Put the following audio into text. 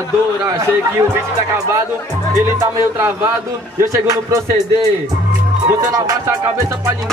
Achei que o beat tá acabado, ele tá meio travado, eu chego no proceder. Você não abaixa a cabeça pra ninguém.